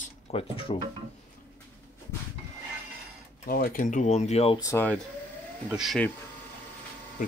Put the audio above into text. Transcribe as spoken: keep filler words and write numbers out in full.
Quite true. Now I can do on the outside the shape.